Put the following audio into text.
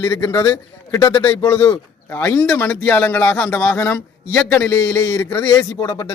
இருக்கின்றது. கிட்டத்தட்ட இப்பொழுது 5 மணித்தியாலங்களாக அந்த வாகனம் இயக்க நிலையிலே இருக்கிறது. ஏசி போடப்பட்ட.